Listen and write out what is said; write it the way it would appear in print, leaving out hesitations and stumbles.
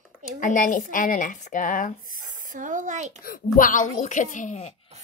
And then it's N and S girl. So like, wow, look at it.